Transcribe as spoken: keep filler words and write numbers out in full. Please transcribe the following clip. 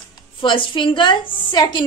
First finger, second.